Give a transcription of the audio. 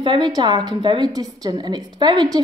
Very dark and very distant, and it's very